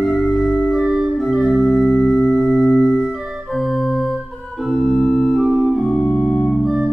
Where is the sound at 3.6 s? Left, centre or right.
Centre.